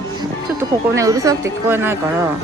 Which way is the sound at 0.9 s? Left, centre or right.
Centre.